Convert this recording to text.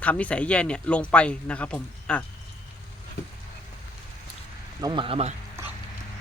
ทำนิสัยแย่เนี่ยลงไปนะครับผมอ่ะ น้องหมามา